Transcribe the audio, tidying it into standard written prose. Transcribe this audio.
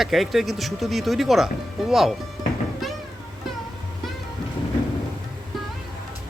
Character কিন্তু সুতো দিয়ে তৈরি করা। ওয়াও।